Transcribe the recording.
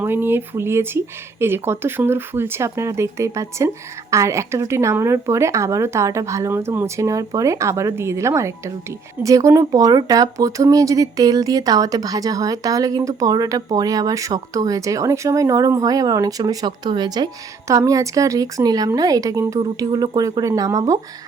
নিয়ে ফুলিয়েছি। এই যে কত সুন্দর ফুলছে আপনারা দেখতেই পাচ্ছেন। আর একটা রুটি নামানোর পরে আবারও তাওয়াটা ভালো মতো মুছে নেওয়ার পরে আবারও দিয়ে দিলাম আরেকটা রুটি। যে কোনো পরোটা প্রথমে যদি তেল দিয়ে তাওয়াতে ভাজা হয় তাহলে কিন্তু পরোটাটা পরে আবার শক্ত হয়ে যায়। অনেক সময় নরম হয়, আবার অনেক সময় শক্ত হয়ে যায়। তো আমি আজকে আর রিস্ক নিলাম না, এটা কিন্তু রুটিগুলো করে করে নামাবো।